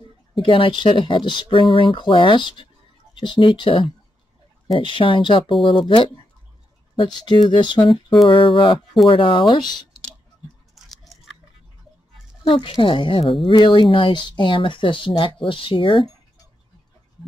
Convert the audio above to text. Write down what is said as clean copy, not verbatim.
Again, I said it had the spring ring clasp. Just need to, and it shines up a little bit. Let's do this one for $4. Okay, I have a really nice amethyst necklace here.